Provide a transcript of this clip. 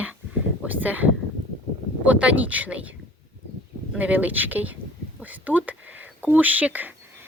Ось це ботанічний невеличкий. Ось тут кущик.